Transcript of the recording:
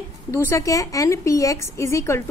दूसरा क्या है, NPX is equal to।